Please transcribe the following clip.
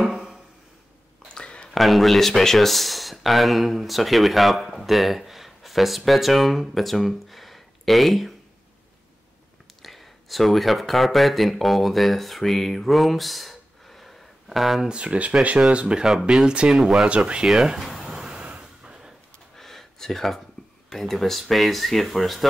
And really spacious. And so here we have the first bedroom, bedroom A. So we have carpet in all the three rooms, and it's really spacious. We have built-in wardrobe here, so you have plenty of space here for storage.